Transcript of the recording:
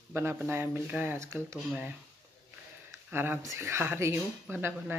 बना बनाया मिल रहा है आजकल, तो मैं आराम से खा रही हूँ बना बनाया।